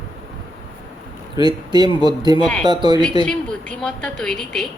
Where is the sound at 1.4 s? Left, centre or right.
Centre.